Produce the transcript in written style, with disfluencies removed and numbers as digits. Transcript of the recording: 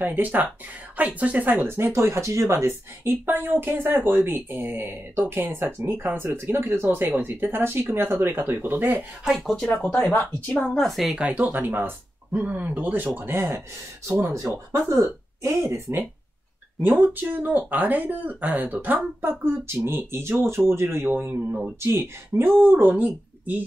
解でした。はい。そして最後ですね。問い80番です。一般用検査薬及び、検査値に関する次の記述の正誤について正しい組み合わせはどれかということで、はい。こちら答えは1番が正解となります。どうでしょうかね。そうなんですよ。まず、A ですね。尿中のタンパク値に異常を生じる要因のうち、尿路に異